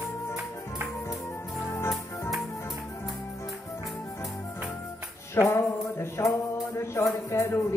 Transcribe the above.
Chora, chora, chora, Carolina.